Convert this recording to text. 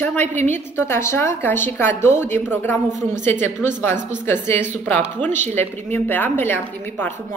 Și am mai primit tot așa, ca și cadou din programul Frumusețe Plus, v-am spus că se suprapun și le primim pe ambele, am primit parfumul.